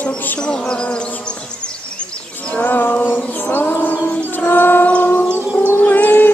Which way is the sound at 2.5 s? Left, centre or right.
Left.